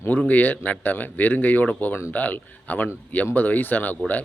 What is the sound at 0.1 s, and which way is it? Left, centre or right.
A man's voice, left.